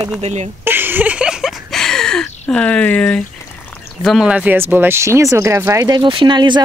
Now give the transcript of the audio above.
Do Delian. Ai, ai. Vamos lá ver as bolachinhas, vou gravar e daí vou finalizar.